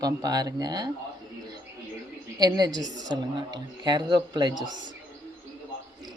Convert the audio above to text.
பாருங்கள், என்ன ஜூஸ் சொல்லுங்க? கருவேப்பிலை ஜூஸ்.